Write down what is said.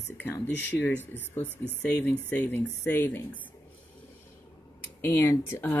Account. This year is supposed to be savings, savings, savings. And